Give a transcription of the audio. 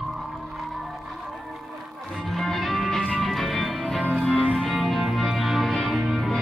(no speech)